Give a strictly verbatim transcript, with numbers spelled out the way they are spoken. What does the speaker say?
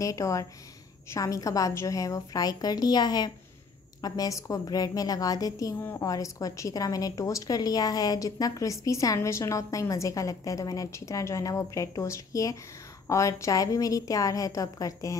और शामी कबाब जो है वो फ्राई कर लिया है। अब मैं इसको ब्रेड में लगा देती हूँ और इसको अच्छी तरह मैंने टोस्ट कर लिया है। जितना क्रिस्पी सैंडविच होना उतना ही मज़े का लगता है। तो मैंने अच्छी तरह जो है ना वो ब्रेड टोस्ट की है और चाय भी मेरी तैयार है। तो अब करते हैं।